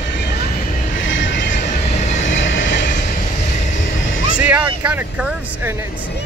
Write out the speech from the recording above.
See how it kind of curves and it's